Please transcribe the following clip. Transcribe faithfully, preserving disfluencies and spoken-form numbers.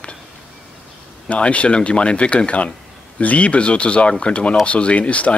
Eine Einstellung, die man entwickeln kann. Liebe sozusagen, könnte man auch so sehen, ist eine